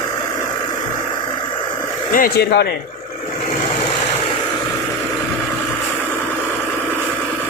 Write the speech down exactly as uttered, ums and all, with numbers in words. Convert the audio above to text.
นี่ฉีดเขานี่